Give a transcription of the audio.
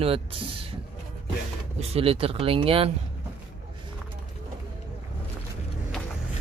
Усилитель qilingan.